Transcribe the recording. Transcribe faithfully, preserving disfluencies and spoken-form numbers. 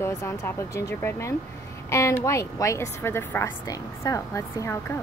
Goes on top of gingerbread man. And white. White is for the frosting. So let's see how it goes.